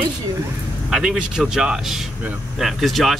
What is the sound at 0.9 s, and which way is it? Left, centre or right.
Speech, centre.